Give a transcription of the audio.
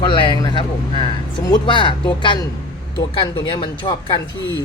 ก็แรงนะครับผมสมมุติว่าตัวกั้นตัวนี้มันชอบกั้นที่